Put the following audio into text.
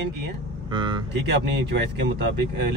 की है। हाँ। ठीक है, अपनी चॉइस के मुताबिक।